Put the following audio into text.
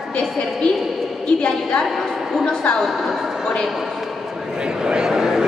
De servir y de ayudarnos unos a otros. Oremos.